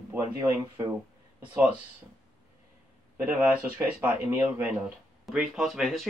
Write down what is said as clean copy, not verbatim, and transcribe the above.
When viewing through the slots. The device was created by Emile Reynaud. A brief part of the history.